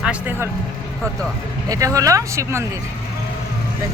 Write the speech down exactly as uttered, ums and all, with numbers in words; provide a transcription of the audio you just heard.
আসতে হতো। এটা হলো শিব মন্দির।